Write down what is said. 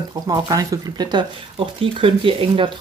Braucht man auch gar nicht so viele Blätter. Auch die könnt ihr eng da